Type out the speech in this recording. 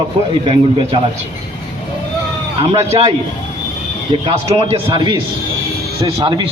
এই ব্যাঙ্কগুলিকে চালাচ্ছে। আমরা চাই যে কাস্টমার যে সার্ভিস, সেই সার্ভিস।